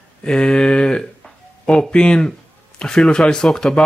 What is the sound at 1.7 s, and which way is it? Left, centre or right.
A man's voice, centre.